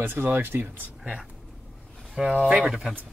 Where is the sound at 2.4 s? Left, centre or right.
Right.